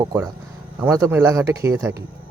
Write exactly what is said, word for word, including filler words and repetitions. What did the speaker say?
পকোড়া। আমরা তো মেলাঘাটে খেয়ে থাকি।